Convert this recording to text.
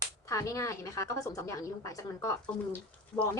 ทาง่ายๆเห็นไหมคะ ก็ผสมสองอย่างนี้ลงไป จากนั้นก็เอามือ warm.